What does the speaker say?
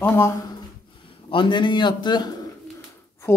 Ama annenin yattığı.